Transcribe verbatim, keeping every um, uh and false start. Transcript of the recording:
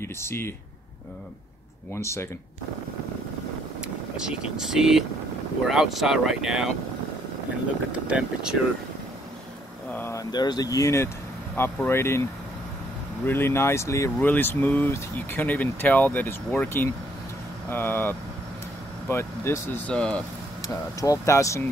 You to see. Uh, one second. As you can see, we're outside right now, and look at the temperature. Uh, and there's the unit operating really nicely, really smooth. You couldn't even tell that it's working. Uh, but this is uh, uh, twelve thousand.